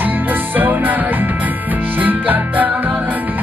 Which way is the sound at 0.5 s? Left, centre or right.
Right.